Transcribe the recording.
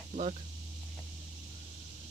Look.